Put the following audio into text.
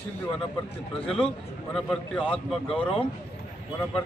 వనపర్తి ప్రజలు, వనపర్తి ఆత్మ గౌరవం, వనపర్తి.